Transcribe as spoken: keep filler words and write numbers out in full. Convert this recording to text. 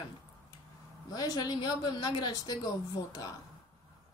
No jeżeli miałbym nagrać tego WOTA,